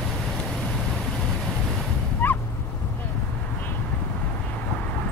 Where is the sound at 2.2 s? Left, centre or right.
Left.